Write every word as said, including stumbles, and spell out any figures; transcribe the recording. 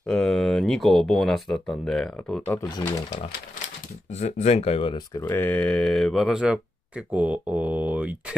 うん、にこボーナスだったんで、あと、あとじゅうよんかな。前回はですけど、えー、私は結構、行って